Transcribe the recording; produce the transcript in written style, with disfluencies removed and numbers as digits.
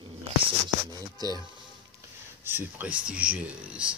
Assolutamente su prestigieuse.